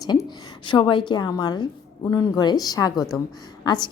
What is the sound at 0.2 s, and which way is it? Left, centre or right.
A woman's voice, left.